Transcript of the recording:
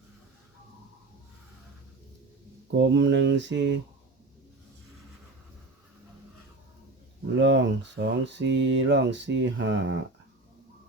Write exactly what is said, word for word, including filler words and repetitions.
กลมหนึ่งสี่ ร่องสองสี่ร่องสี่ห้า